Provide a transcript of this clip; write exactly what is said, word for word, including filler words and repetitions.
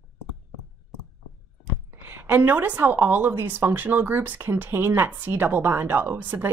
And notice how all of these functional groups contain that C double bond O, so they